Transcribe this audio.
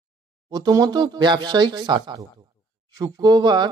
প্রথমত ব্যবসায়িক স্বার্থ। শুক্রবার।